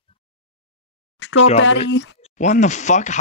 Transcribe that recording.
Strawberry. What in the fuck?